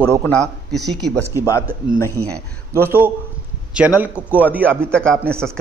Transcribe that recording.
रोकना किसी की बस की बात नहीं है। दोस्तों, चैनल को यदि अभी तक आपने सब्सक्राइब